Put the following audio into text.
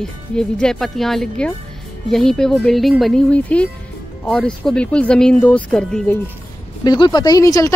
ये विजयपथ यहाँ लिख गया, यहीं पे वो बिल्डिंग बनी हुई थी और इसको बिल्कुल ज़मीन दोज कर दी गई, बिल्कुल पता ही नहीं चलता।